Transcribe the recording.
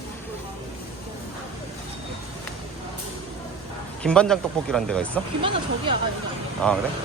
김반장 떡볶이라는 데가 있어? 김반장 저기야. 아, 여기 아니야. 아, 그래?